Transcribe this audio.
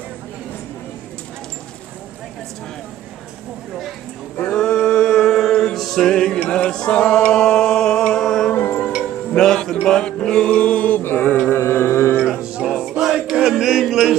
Birds singing a song, nothing but bluebirds, like an English.